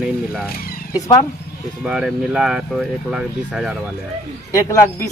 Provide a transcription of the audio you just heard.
नहीं मिला है। इस बार? इस बार मिला है तो 1,20,000 वाले हैं। 1,20,000।